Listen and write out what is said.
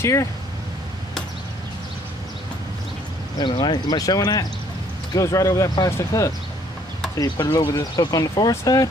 Here. Wait a minute, am I showing that? It goes right over that plastic hook. So you put it over the hook on the far side.